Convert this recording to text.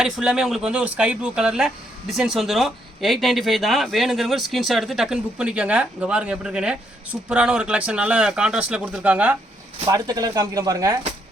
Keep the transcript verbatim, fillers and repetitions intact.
ஃபுல்லாமே உங்களுக்கு வந்து ஒரு ஸ்கை ப்ளூ கலரில் டிசைன்ஸ் வந்துடும். Eight ninety five தான். வேணுங்கிறவங்க ஸ்க்ரீன்ஷாட் எடுத்து டக்குன்னு புக் பண்ணிக்கோங்க. இங்கே பாருங்க எப்படி இருக்குன்னு. சூப்பரான ஒரு கலெக்ஷன், நல்ல கான்ட்ராஸ்ட்டில் கொடுத்துருக்காங்க. இப்போ அடுத்த கலர் காமிக்கிறேன் பாருங்க.